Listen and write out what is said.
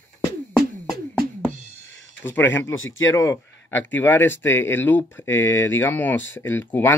Pues por ejemplo, si quiero activar el loop, digamos el cubano.